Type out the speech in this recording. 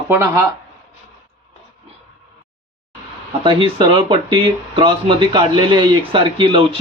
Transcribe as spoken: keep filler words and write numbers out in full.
आपण हा आता ही सरळ पट्टी क्रॉसमध्ये काढलेली आहे एकसारखी लवचिक.